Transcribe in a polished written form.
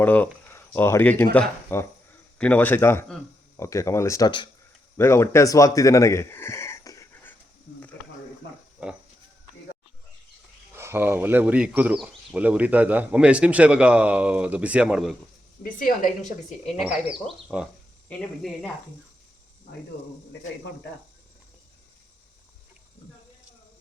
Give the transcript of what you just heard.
ಮಾಡೋ ಅಡುಗೆಕ್ಕಿಂತ. ಹಾಂ, ಕ್ಲೀನಾಗಿ ವಾಶ್ ಆಯ್ತಾ? ಓಕೆ, ಕಮಾನ್, ಸ್ಟಾರ್ಟ್. ಬೇಗ, ಹೊಟ್ಟೆ ಹಸಿವು ಆಗ್ತಿದೆ ನನಗೆ. ಹಾಂ, ಒಳ್ಳೆ ಉರಿ ಇಕ್ಕಿದ್ರು, ಒಳ್ಳೆ ಉರಿತಾ ಇದ್ದ. ಮಮ್ಮಿ, ಎಷ್ಟು ನಿಮಿಷ ಇವಾಗ ಅದು ಬಿಸಿಯ ಮಾಡಬೇಕು? ಬಿಸಿ ಒಂದು 5 ನಿಮಿಷ ಬಿಸಿ ಎಣ್ಣೆ ಕಾಯಬೇಕು. ಎಣ್ಣೆ ಹಾಕಿ ಇದು ಲೆಕ್ಕ ಇದು ಮಾಡ್ಬಿಟ್ಟ.